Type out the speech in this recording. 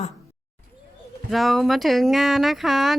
เรามาถึงงานนะคะ